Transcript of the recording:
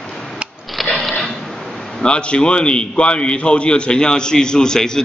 那请问你关于透镜的成像叙述，谁是？